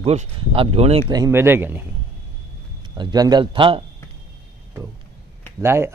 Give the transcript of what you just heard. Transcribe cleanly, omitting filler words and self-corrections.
गुर्च आप ढूंढें कहीं मिलेगा नहीं, और जंगल था तो लाए।